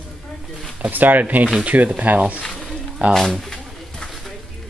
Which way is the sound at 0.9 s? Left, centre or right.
Right.